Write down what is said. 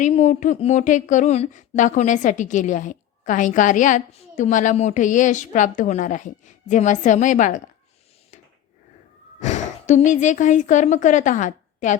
मोठे करून दाखवण्यासाठी केले आहे. काही कार्यात तुम्हाला मोठं यश प्राप्त होणार आहे. जेव्हा समय बाळगा. तुम्ही जे काही कर्म करत आहात त्या.